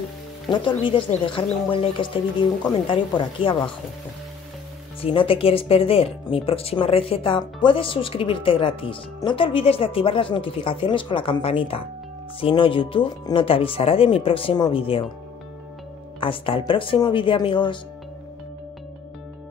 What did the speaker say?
No te olvides de dejarme un buen like a este vídeo y un comentario por aquí abajo. Si no te quieres perder mi próxima receta, puedes suscribirte gratis. No te olvides de activar las notificaciones con la campanita. Si no, YouTube no te avisará de mi próximo vídeo. Hasta el próximo vídeo, amigos.